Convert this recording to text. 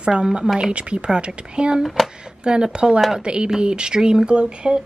From my HP Project Pan, I'm going to pull out the ABH Dreamglow Kit.